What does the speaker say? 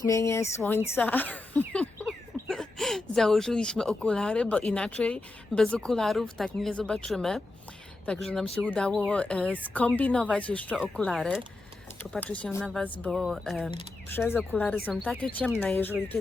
Zaćmienie słońca. Założyliśmy okulary, bo inaczej bez okularów tak nie zobaczymy. Także nam się udało skombinować jeszcze okulary. Popatrzę się na Was, bo przez okulary są takie ciemne, jeżeli